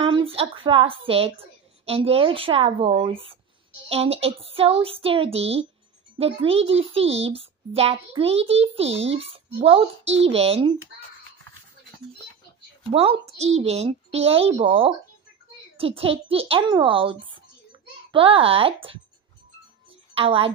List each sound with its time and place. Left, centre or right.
0.0 s a child's voice: right
12.9 s a child's voice: right
20.2 s a child's voice: right